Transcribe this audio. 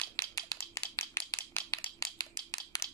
(no speech)